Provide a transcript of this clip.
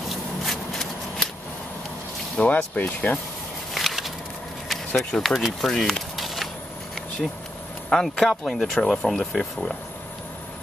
The last page here. It's actually pretty, see? Uncoupling the trailer from the fifth wheel.